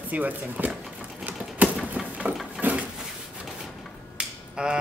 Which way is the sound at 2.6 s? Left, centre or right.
Centre.